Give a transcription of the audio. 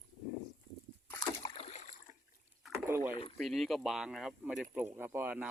กล้วยปีนี้ก็บางนะครับ ไม่ได้ปลูกครับเพราะว่าน้ำ